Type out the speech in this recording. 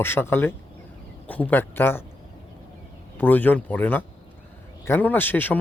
বর্ষাকালে খুব একটা প্রয়োজন পড়ে না, কেননা সে সময়।